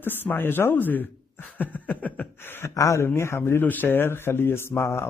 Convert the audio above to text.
تسمع يا جوزي. عالم منيح، اعملي له share خليه يسمعها.